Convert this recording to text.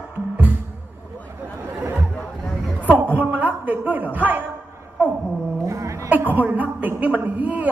ส่งคนมารักเด็กด้วยเหรอ ใช่ครับ โอ้โห ไอ้คนรักเด็กนี่มันเฮี้ย